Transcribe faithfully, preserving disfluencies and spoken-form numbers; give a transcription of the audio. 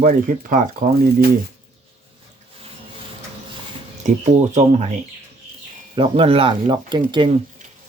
บ่ได้ผิดพลาดของดีๆ ที่ปู่ส่งให้ ล็อกเงินล้านล็อกเก่งๆ